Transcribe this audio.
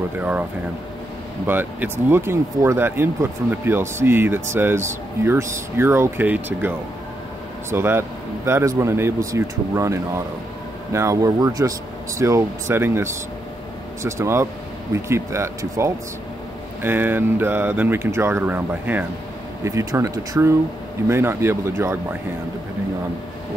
What they are offhand. But it's looking for that input from the PLC that says you're okay to go. So that is what enables you to run in auto. Now, where we're just still setting this system up, we keep that to false, and then we can jog it around by hand. If you turn it to true, you may not be able to jog by hand, depending on